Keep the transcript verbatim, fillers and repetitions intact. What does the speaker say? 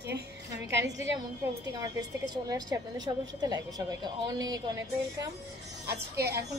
আমি কানিজ লিজা মন প্রভৃতি আমার পেজ থেকে চলে আসছি আপনাদের সবার সাথে লাইভে। সবাইকে অনেক অনেক welcome. আজকে এখন।